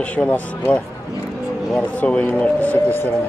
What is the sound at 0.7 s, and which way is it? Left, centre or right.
Speech, left.